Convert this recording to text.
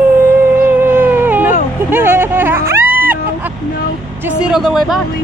No, no, no, no, no. Just sit all the way back.